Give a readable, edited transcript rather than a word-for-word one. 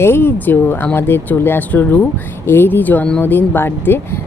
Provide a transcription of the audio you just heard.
এই যে আমাদের চলে আসলো রু, এরই জন্মদিন, বার্থডে।